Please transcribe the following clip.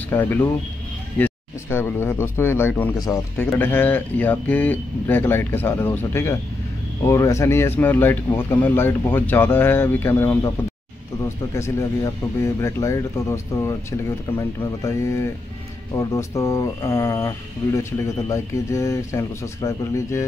Sky blue, ये sky blue है दोस्तों, ये लाइट ऑन के साथ, ठीक है। रेड है, ये आपकी ब्रेक लाइट के साथ है दोस्तों, ठीक है। और ऐसा नहीं है इसमें लाइट बहुत कम है, लाइट बहुत ज़्यादा है। अभी कैमरे में हम तो आपको। तो दोस्तों कैसी लगी आपको भी ब्रेक लाइट? तो दोस्तों अच्छी लगी हो तो कमेंट में बताइए। और दोस्तों वीडियो अच्छी लगी तो लाइक कीजिए, चैनल को सब्सक्राइब कर लीजिए।